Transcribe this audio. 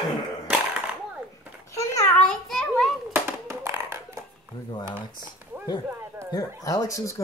Can I do it? Here we go, Alex. Here, Alex is going.